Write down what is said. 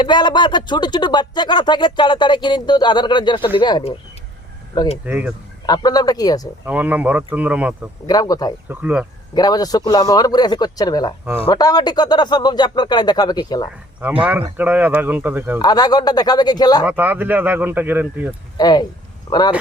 বেলা বার ছোট ছোট বাচ্চা করা থাকলে তাড়াতাড়ি কিন্তু আধার কার্ডের জেরক্সটা দিবে আগে। নাকি? ঠিক আছে। আপনার নামটা কি আছে? আমার নাম ভরতচন্দ্র মাহাতো। গ্রাম কোথায়? শুক্লুয়া। গ্রাম আছে শুক্লা, মোহনপুরে এসে করছেন মেলা। হ্যাঁ। মোটামুটি কতটা সম্ভব যে আপনার কাছে দেখাবে কি খেলা? আমার কাড়ায় আধা ঘন্টা দেখাবে। আধা ঘন্টা দেখাবে কি খেলা? মাথা দিলে আধা ঘন্টা গ্যারান্টি আছে। এই মানে।